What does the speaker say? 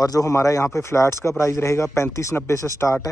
और जो हमारा यहाँ पे फ्लैट्स का प्राइस रहेगा 3590 से स्टार्ट है।